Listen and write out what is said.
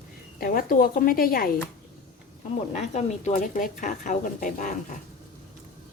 แต่ว่าตัวก็ไม่ได้ใหญ่ ทั้งหมดนะก็มีตัวเล็กๆค้าเขากันไปบ้างค่ะ